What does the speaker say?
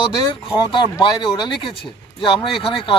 ওদের ক্ষমতার বাইরে ওরা লিখেছে যে আমরা এখানে।